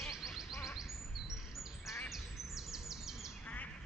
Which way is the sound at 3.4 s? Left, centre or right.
Left.